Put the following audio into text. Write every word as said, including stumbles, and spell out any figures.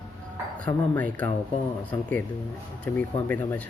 คำว่าใหม่เก่าก็สังเกตดูจะมีความเป็นธรรมชาติ